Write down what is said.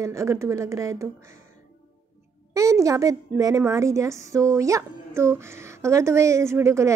अगर तुम्हें लग रहा है तो। एंड यहाँ पे मैंने मार ही दिया। सो या तो अगर तुम्हें इस वीडियो को।